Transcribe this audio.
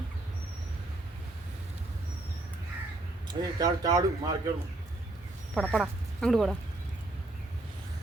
ചാടും മാറിക്കണം. പോടാ പോടാ, അങ്ങോട്ട് പോടാ.